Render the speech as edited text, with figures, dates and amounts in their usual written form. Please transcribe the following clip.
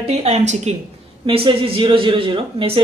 I am checking. Message is 000. Message.